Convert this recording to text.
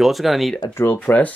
You're also going to need a drill press.